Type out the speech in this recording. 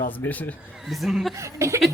Az bir. Bizim.